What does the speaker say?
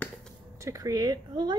to create a light.